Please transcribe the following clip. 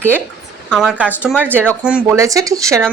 Cake. আমার customer যেরকম বলেছে ঠিক সেরকম।